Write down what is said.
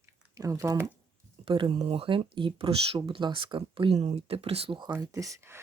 Вам перемоги. І прошу, будь ласка, пильнуйте, прислухайтесь.